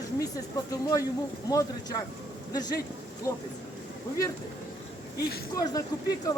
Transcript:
В місяць платимо йому в Модричах, лежить хлопець. Повірте, і кожна копійка.